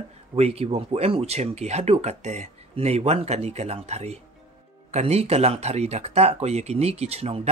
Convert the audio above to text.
wei ki wym pu em u chem ki haduh kattæ, nei wan kani ka langthari. Kani ka langthari da ktah ko ya kini ki chnong.